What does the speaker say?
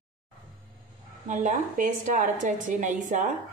நல்லா பேஸ்ட்டாக அரைச்சாச்சு நைஸாக.